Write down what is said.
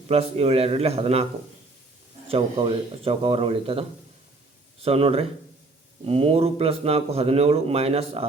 Plus ಏಳು ಎರಡರಲ್ಲಿ 14, ಚೌಕವರ್ಣ ಉಳಿತದ. ಸೊ ನೋಡಿರಿ, 3 ಪ್ಲಸ್ 4 17 ಮೈನಸ್.